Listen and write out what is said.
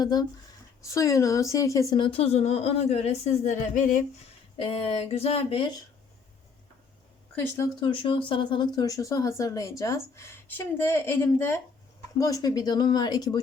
Suyunu, sirkesini, tuzunu ona göre sizlere verip güzel bir kışlık turşu, salatalık turşusu hazırlayacağız. Şimdi elimde boş bir bidonum var. 2,5.